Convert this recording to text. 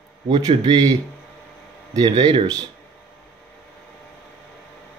Which would be the invaders.